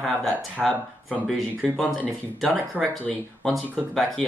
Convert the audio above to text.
Have that tab from Bougie Coupons, and if you've done it correctly, once you click back here,